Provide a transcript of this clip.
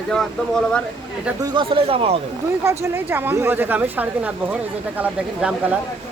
একদম all over, এটা 2 গজ হলেই জামা হবে। 2 গজ হলেই জামা হয়ে 2 গজে কামিজ, 3.5 হাত বহর। এই যে এটা কালার দেখেন, জাম কালার।